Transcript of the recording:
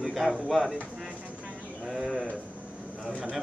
ข้างผู้ว่านี่ เออ หันหน้า